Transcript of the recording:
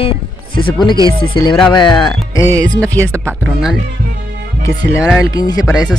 Se supone que se celebraba, es una fiesta patronal que se celebraba el 15, para eso.